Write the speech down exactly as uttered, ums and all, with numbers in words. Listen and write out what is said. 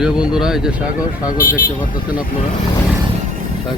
প্রিয় বন্ধুরা, এই যে সাগর, সাগর দেখতে পাচ্ছেন আপনারা।